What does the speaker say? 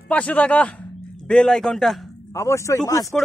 পাশে থাকা বেল আইকনটা অবশ্যই টুকুস করে।